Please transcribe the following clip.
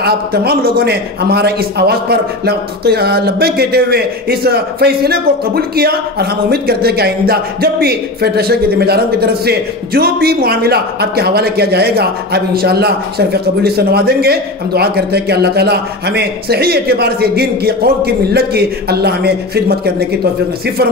आप तमाम लोगों ने हमारा इस आवाज़ पर लब्बैक कहते हुए इस फैसले को कबूल किया और हम उम्मीद करते हैं कि आइंदा जब भी फेडरेशन के ज़िम्मेदारों की तरफ से जो भी मामला आपके हवाले किया जाएगा, आप इंशाअल्लाह शर्फ़ कबूली से नवाजेंगे। हम दुआ करते हैं कि अल्लाह ताला हमें सही एतबार से दीन की, कौम की, मिल्लत की अल्लाह हमें खिदमत करने की तौफीक नसीब।